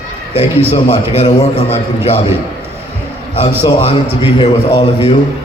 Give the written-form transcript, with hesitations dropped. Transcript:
Thank you so much. I got to work on my Punjabi. I'm so honored to be here with all of you.